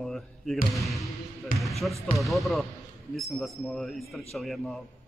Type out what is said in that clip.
Igrali čvrsto, dobro. Mislim da smo istrčali jedno